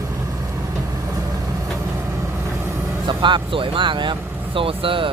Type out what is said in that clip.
สภาพสวยมากเลยครับ โซเซอร์